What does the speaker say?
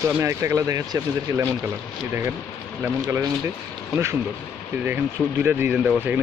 তো আমি আরেকটা কালার দেখাচ্ছি আপনাদেরকে, লেমন কালার। এই দেখেন লেমন কালারের মধ্যে অনেক সুন্দর। এই দেখেন দুইটা ডিজাইন দেওয়া আছে এখানে।